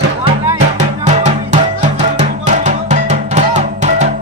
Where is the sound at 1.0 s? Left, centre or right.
Right.